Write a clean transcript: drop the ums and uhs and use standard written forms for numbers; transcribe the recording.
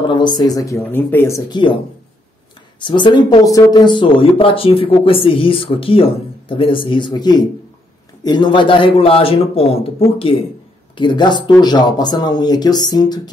Para vocês aqui, ó. Limpei esse aqui, ó. Se você limpou o seu tensor e o pratinho ficou com esse risco aqui, ó. Tá vendo esse risco aqui? Ele não vai dar regulagem no ponto. Por quê? Porque ele gastou já, ó. Passando a unha aqui, eu sinto que